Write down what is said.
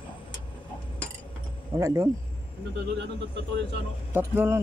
Wala doon. Ano tatlo sa ano? Tatlo lang.